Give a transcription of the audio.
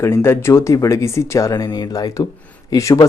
ಗಳಿಂದ ಜ್ಯೋತಿ ಬೆಳಗಿಸಿ ಚಾಲನೆ ನೀಡಲಾಯಿತು. ಈ ಶುಭ.